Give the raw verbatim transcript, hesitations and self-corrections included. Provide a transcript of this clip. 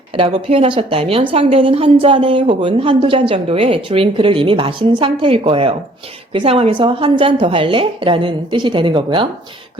라고 표현하셨다면 상대는 한 잔에 혹은 한두 잔 정도의 drink를 이미 마신 상태일 거예요. 그 상황에서 한 잔 더 할래? 라는 뜻이 되는 거고요.